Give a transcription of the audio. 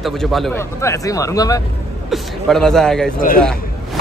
तो मुझे मालूम है। तो ऐसे ही मारूंगा मैं। बड़ा मजा आएगा इसमें, मजा।